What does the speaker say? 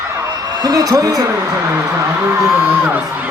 근데 저희 괜찮아요, 괜찮아요. 저는 아무 일도 일어나지 않았습니다.